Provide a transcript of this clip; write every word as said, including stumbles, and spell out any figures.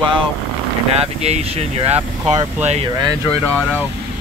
Well, your navigation, your Apple CarPlay, your Android Auto.